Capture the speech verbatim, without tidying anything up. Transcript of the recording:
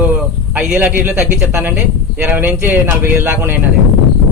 ఐదేళ్ళు అటు ఇటు తగ్గించిస్తానండి. ఇరవై నుంచి నలభై వేలు దాకా ఉన్నాయండి అది.